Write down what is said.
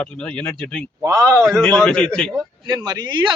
Bottle మీద energy drink wow, ఇదేదో బాగుంది. నీళ్ళు పెట్టి ఇచ్చేయి. నేను మరీ.